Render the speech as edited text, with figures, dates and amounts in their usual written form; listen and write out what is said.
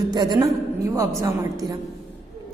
ಅದನ್ನು ನೀವು ಅಬ್ಸರ್ವ್ ಮಾಡ್ತೀರಾ.